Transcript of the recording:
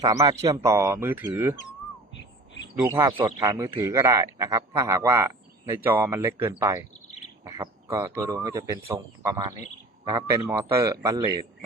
สามารถเชื่อมต่อมือถือ ดูภาพสดผ่านมือถือก็ได้นะครับ ถ้าหากว่าในจอมันเล็กเกินไป นะครับ ก็ตัวโดรนก็จะเป็นทรงประมาณนี้นะครับ เป็นมอเตอร์ brushless.